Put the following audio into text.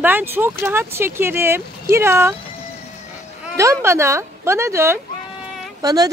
Ben çok rahat çekerim. Hira. Dön bana. Bana dön. Bana.